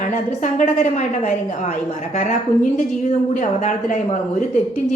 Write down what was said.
അതൊരു സങ്കടകരമായിട്ടുള്ള കാര്യമായി മാറാം. കാരണം ആ കുഞ്ഞിന്റെ ജീവിതം കൂടി അവതാളത്തിലായി മാറും. ഒരു തെറ്റും.